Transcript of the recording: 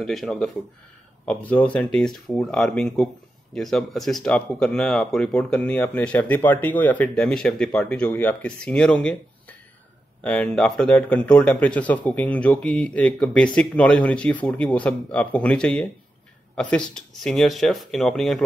Of the food, observes and taste food are being cooked, ये सब assist आपको करना है, आपको रिपोर्ट करनी है अपने शेफ दी पार्टी को या फिर Demi chef दी पार्टी जो भी आपके सीनियर होंगे। And after that control temperatures of cooking, जो कि एक बेसिक नॉलेज होनी चाहिए फूड की, वो सब आपको होनी चाहिए। Assist senior chef in opening and